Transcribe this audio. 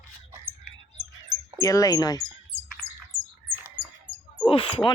এলাই নয়। উফ।